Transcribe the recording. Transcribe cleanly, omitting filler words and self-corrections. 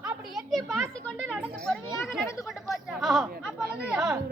அப்படி எட்டி பார்த்து கொண்டு நடந்து பொறுமையாக நடந்து கொண்டு போச்சான். அப்பொழுது.